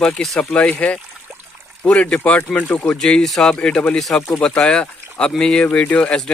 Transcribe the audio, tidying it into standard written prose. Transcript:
की सप्लाई है। पूरे डिपार्टमेंटों को, जेई साहब, AEE साहब को बताया। अब मैं ये वीडियो SD।